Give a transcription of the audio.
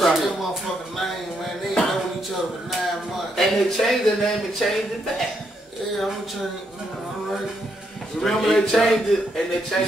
That motherfucking name, man. They ain't known each other for 9 months. And they changed their name and changed it back. Yeah, I'm gonna change. All right. Remember they changed it and they changed.